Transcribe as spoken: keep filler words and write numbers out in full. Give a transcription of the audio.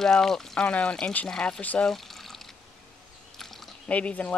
About, I don't know, an inch and a half or so. Maybe even less.